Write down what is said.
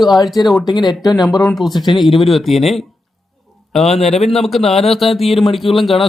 ആഴ്ചയിലെ വോട്ടിങ്ങിൽ ഏറ്റവും നമ്പർ 1 പൊസിഷനിൽ ഇരുവരും എത്തിയേനെ. നിലവിൽ നമുക്ക് നാലാം സ്ഥാനത്ത് ഈ ഒരു മണിക്കൂറിലും കാണാം.